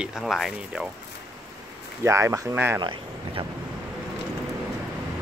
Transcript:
ทั้งหลายนี่เดี๋ยว ย้ายมาข้างหน้าหน่อยนะครับ